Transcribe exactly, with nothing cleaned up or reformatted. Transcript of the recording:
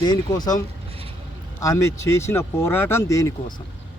దేనికోసం? ఆమె చేసిన పోరాటం దేనికోసం?